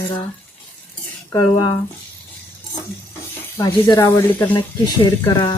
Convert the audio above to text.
कळवा. भाजी जर आवडली तर नक्की शेअर करा.